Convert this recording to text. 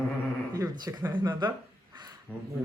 Юрчик, наверное, да?